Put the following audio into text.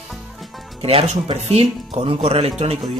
Crearos un perfil con un correo electrónico y